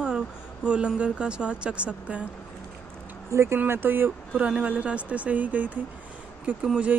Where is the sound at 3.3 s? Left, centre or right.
Right; by 6.9 s centre.